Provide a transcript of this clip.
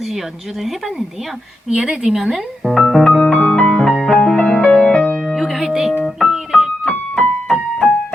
연주를 해봤는데요. 예를 들면은 여기 할 때.